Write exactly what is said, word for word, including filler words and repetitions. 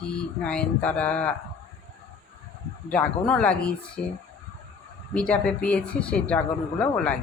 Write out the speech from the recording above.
নয়নতারা, ড্রাগনও লাগিয়েছে। মিটাপে পেয়েছে, সেই ড্রাগনগুলো ও লাগিয়ে।